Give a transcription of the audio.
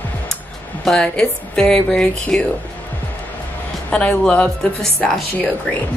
But it's very, very cute. And I love the pistachio green.